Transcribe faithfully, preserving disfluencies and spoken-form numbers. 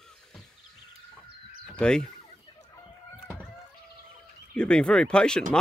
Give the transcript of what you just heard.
Bee. You've been very patient, mate.